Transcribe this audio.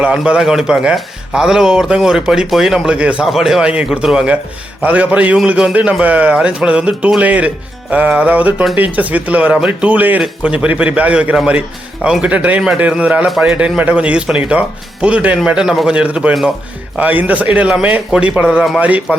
அன்பாக தான் கவனிப்பாங்க. அதில் ஒவ்வொருத்தவங்க ஒரு படி போய் நம்மளுக்கு சாப்பாடே வாங்கி கொடுத்துருவாங்க. அதுக்கப்புறம் இவங்களுக்கு வந்து நம்ம அரேஞ்ச் பண்ணது வந்து 2 லேயரு, அதாவது 20 இன்ச்சஸ் வித்தில் வர மாதிரி 2 லேயரு, கொஞ்சம் பெரிய பெரிய பேக் வைக்கிற மாதிரி. அவங்கக்கிட்ட ட்ரெயின் மேட் இருந்ததுனால பழைய ட்ரெயின் மேட்டை கொஞ்சம் யூஸ் பண்ணிக்கிட்டோம். புது ட்ரெயின் மேட்டை நம்ம கொஞ்சம் எடுத்துகிட்டு போயிருந்தோம். இந்த சைடு எல்லாமே கொடி படர்ற மாதிரி.